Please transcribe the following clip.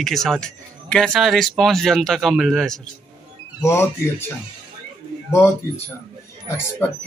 के साथ कैसा रिस्पांस जनता का मिल रहा है सर? बहुत ही अच्छा, बहुत ही अच्छा। एक्सपेक्ट।